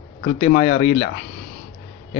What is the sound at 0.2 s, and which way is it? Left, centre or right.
Speech, left.